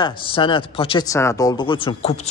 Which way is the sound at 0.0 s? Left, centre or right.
Centre.